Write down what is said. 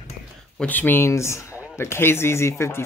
Which means the KZZ50